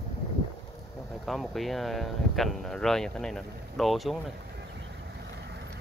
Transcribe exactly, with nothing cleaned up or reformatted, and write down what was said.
Nó phải có một cái cành rơi như thế này nè, đổ xuống này.